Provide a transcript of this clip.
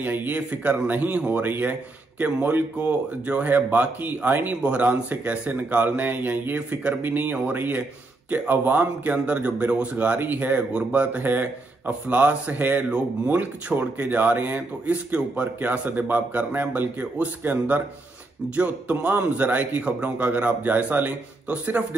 या ये फ़िक्र नहीं हो रही है कि मुल्क को जो है बाकी आइनी बहरान से कैसे निकालना है, या ये फ़िक्र भी नहीं हो रही है कि अवाम के अंदर जो बेरोज़गारी है, गुर्बत है, अफलास है, लोग मुल्क छोड़ के जा रहे हैं, तो इसके ऊपर क्या सदबाब करना है। बल्कि उसके अंदर जो तमाम ज़राए की ख़बरों का अगर आप जायज़ा लें तो सिर्फ।